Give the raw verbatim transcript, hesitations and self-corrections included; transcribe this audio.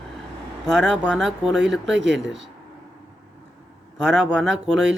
Para bana kolaylıkla gelir. Para bana kolaylıkla.